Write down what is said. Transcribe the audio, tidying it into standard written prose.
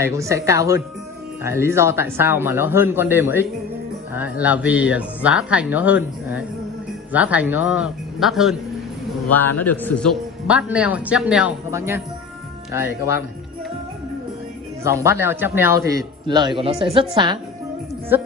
Này cũng sẽ cao hơn. Đấy, lý do tại sao mà nó hơn con DMX? Đấy, là vì giá thành nó hơn. Đấy, giá thành nó đắt hơn và nó được sử dụng bát neo chép neo các bác nhé. Đây các bác này. Dòng bát neo chép neo thì lời của nó sẽ rất sáng, rất.